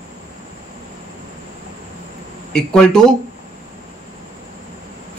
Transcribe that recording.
equal to.